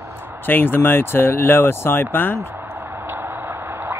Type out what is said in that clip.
Change the mode to lower sideband.